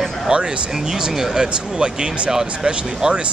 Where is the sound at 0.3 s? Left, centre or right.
Right.